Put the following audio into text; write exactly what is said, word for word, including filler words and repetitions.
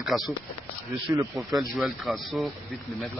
Krasso. Je suis le prophète Joël Krasso. Vite le mettre là.